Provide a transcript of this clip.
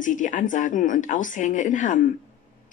Sie die Ansagen und Aushänge in Hamm.